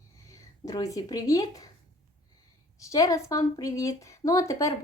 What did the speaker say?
Друзі, привіт! Ще раз вам привіт! Ну, а тепер